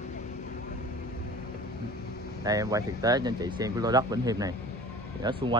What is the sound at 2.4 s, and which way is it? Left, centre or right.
Speech, centre.